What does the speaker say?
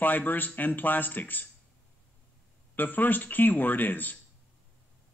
Fibers and plastics. The first keyword is.